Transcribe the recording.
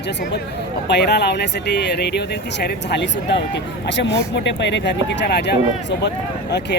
राजासोबत पैरा लावण्यासाठी रेडी होते. ती शर्यत झालीसुद्धा होती. असे मोठमोठे पैरे घरनिकीच्या राजासोबत खेळ.